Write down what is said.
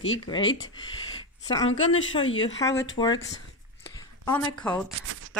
Great. So I'm gonna show you how it works on a coat.